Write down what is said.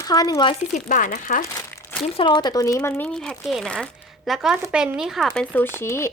ราคา140 บาทนะคะ ยิ้มสโลแต่ตัวนี้มันไม่มีแพ็กเกจนะ แล้วก็จะเป็นนี่ค่ะเป็นซูชิ